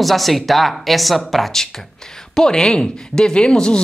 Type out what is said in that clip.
Aceitar essa prática. Porém, devemos